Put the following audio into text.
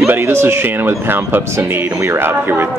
Everybody, this is Shannon with Pound Pups in Need, and we are out here with